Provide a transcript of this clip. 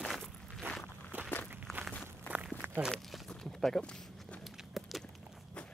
All right, back up.